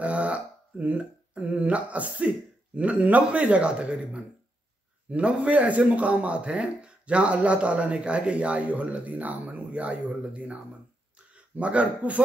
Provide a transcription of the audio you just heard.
80-90 जगह, तकरीबन 90 ऐसे मुकामात हैं जहाँ अल्लाह ताला ने कहा है कि या अय्युहल्लज़ीना आमनू, या अय्युहल्लज़ीना आमनू। मगर कुफर।